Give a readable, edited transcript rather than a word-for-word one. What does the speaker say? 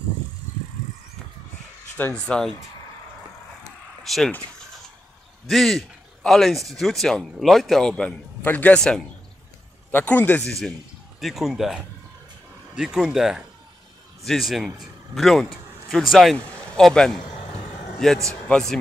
Steinzeit Schild. Die alle Institutionen, Leute oben, vergessen, der Kunde sie sind, die Kunde, sie sind Grund für sein oben. Jetzt, was sie